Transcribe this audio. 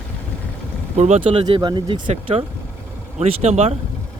পূর্বাচলের যে বাণিজ্যিক সেক্টর 19 নম্বর।